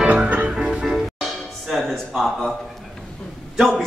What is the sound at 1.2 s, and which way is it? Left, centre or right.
Music, centre.